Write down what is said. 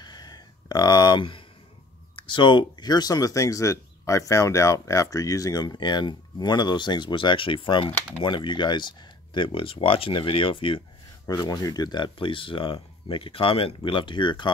So here's some of the things that I found out after using them, and one of those things was actually from one of you guys that was watching the video. If you were the one who did that, please make a comment. We love to hear your